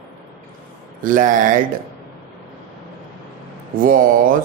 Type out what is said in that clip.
Lad was.